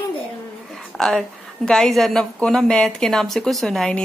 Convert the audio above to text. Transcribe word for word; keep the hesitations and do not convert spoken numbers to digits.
Guys Arnav को ना math के नाम से कुछ सुना ही नहीं।